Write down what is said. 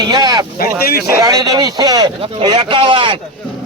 1 2351.